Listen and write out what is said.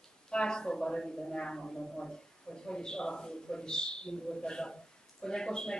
Pár szóban röviden elmondom, hogy hogy is alakult, hogy is indult ez a konyakos.